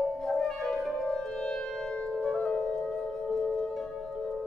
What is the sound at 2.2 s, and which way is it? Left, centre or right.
Music, centre.